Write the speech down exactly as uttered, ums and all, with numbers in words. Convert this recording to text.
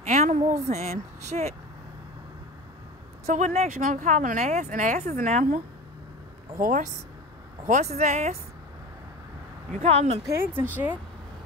Animals and shit. So what next? You gonna call them an ass? An ass is an animal. A horse? A horse's ass? You calling them pigs and shit.